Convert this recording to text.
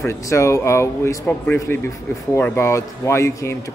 So we spoke briefly before about why you came to